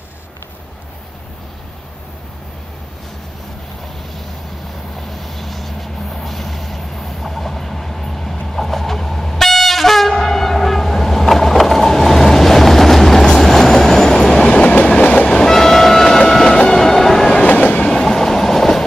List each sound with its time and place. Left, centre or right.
4.9 s vehicle: centre
14.5 s train: left
15.5 s train: centre
17.5 s train: left
17.7 s train: centre